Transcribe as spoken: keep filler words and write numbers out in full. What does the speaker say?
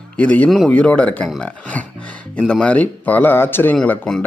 இது இன்னும் உயிரோடு இருக்காங்கண்ணா. இந்த மாதிரி பல ஆச்சரியங்களை கொண்ட.